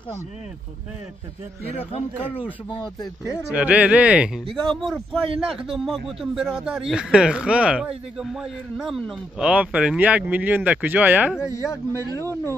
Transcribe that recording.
این رقم کلو شما تیر. ره، ره. دیگه امور پای نکدم، ما گفتم برادر این خب. پای دیگه ما ایر نمنم. آفرین، 1 میلیون در کجایه؟ 1 میلیون.